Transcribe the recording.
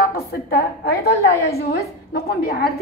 ناقص 6 أيضا لا يجوز، نقوم بإعادة.